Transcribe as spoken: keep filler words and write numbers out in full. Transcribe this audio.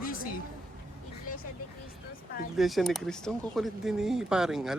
D C. Iglesia de Cristo, Spanish. Iglesia ni Cristo. Ang kukulit din ni paring Al.